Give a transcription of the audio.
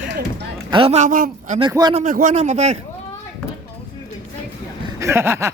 เออ มา มา แม่ครัวนำ แม่ครัวนำ เอาไป